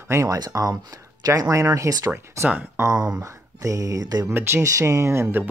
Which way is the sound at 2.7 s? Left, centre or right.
Right.